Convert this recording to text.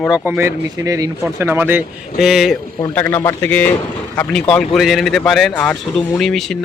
রকমের মেশিনের ইনফরমেশন আমাদের কন্ট্যাক্ট নাম্বার থেকে আপনি কল করে জেনে নিতে পারেন। আর শুধু মুড়ি মেশিন।